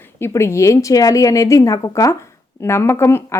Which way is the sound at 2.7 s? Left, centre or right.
Left.